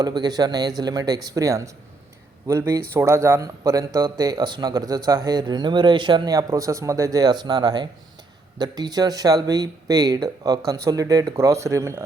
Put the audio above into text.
Qualification, age limit, experience will be 16 जानपर्यंत ते असणं गरजेचं आहे. रिन्युमरेशन या प्रोसेसमध्ये जे असणार आहे, the teacher shall be paid a consolidated gross.